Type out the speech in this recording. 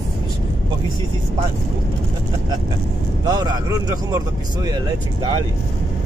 Po hiszpańsku. Dobra, grunt, że humor dopisuje, leci dalej.